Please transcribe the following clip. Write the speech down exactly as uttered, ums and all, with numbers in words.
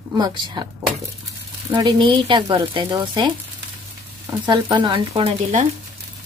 ಮಗ್ಚಿ ಹಾಕ್ಬೋದು. ನೋಡಿ, ನೀಟಾಗಿ ಬರುತ್ತೆ ದೋಸೆ, ಒಂದು ಸ್ವಲ್ಪನೂ ಅಂಟ್ಕೊಳೋದಿಲ್ಲ.